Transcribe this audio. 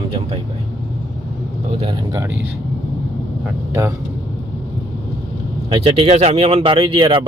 জাম পাইবায়। ও দেখেন গাড়ির আটটা। আচ্ছা, ঠিক আছে, আমি এখন বারোই দিয়ার।